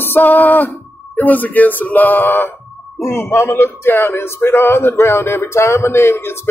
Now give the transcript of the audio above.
Saw it was against the law. Ooh, mama looked down and spit on the ground every time my name gets.